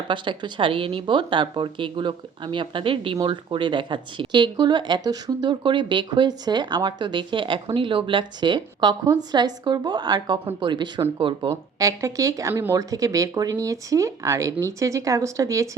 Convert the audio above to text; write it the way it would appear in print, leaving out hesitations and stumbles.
চারপাশটা একটু ছাড়িয়ে নিব, তারপর কেকগুলো আমি আপনাদের ডিমোল্ড করে দেখাচ্ছি। কেকগুলো এত সুন্দর করে বেক হয়েছে, আমার তো দেখে এখনই লোভ লাগছে। কখন স্লাইস করব আর কখন পরিবেশন করব। একটা কেক আমি মোল্ড থেকে বের করে নিয়েছি, আর এর নিচে যে কাগজটা দিয়েছি।